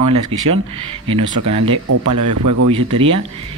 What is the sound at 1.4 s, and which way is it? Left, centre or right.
Speech, right.